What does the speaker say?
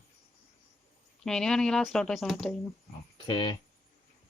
അതിന് വേണമെങ്കിൽ ലാസ്റ്റിലോട്ട് വെച്ചാൽ മതി. ഓക്കേ.